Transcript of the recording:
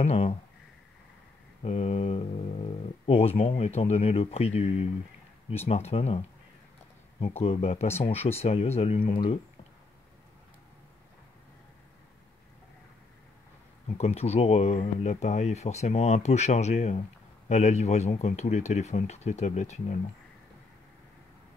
Heureusement, étant donné le prix du smartphone. Donc passons aux choses sérieuses, allumons-le. Donc comme toujours, l'appareil est forcément un peu chargé à la livraison, comme tous les téléphones, toutes les tablettes finalement.